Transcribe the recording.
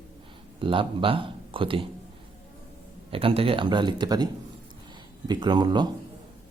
লাভ বা ক্ষতি। এখান থেকে আমরা লিখতে পারি বিক্রয় মূল্য।